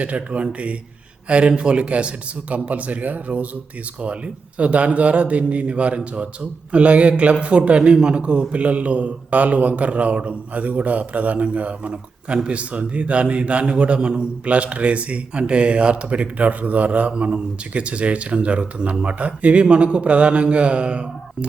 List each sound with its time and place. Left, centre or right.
0.0 s a man's voice: right
17.1 s a man's voice: centre